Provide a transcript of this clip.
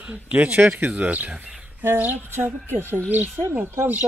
Geçer ki zaten. He, çabuk geçer. Yensene tam.